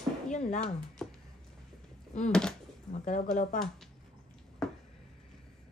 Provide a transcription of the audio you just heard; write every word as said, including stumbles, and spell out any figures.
Yun lang. Mm. Maggalaw-galaw pa.